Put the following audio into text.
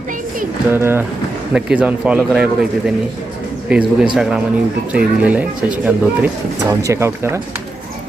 तर नक्की जाऊन फॉलो करा. हे बघा, इथे त्यांनी फेसबुक, इंस्टाग्राम आणि यूट्यूबचं हे दिलेलं आहे, शशिकांत धोत्रे. जाऊन चेकआउट करा.